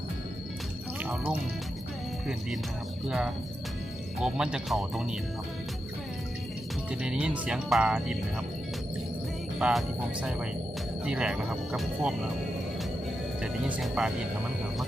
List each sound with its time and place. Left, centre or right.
1.0 s music: centre
3.1 s speech: centre
7.0 s speech: centre
9.6 s speech: centre
11.0 s speech: centre
13.4 s speech: centre